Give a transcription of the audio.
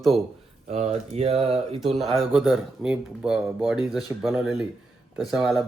तो या इथून अगोदर मी बॉडी जशी बनवलेली तसं मला.